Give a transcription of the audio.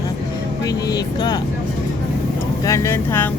วินีก็ การเดินทาง